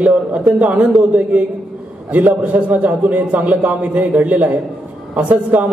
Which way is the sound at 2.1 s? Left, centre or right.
Right.